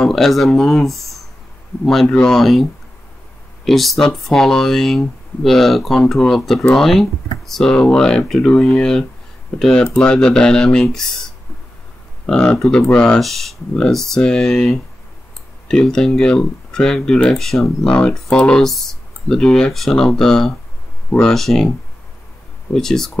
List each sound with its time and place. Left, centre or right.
0.0 s speech: centre
2.0 s speech: centre
2.3 s speech: centre
3.6 s speech: centre
12.3 s speech: centre
13.2 s speech: centre
22.7 s speech: centre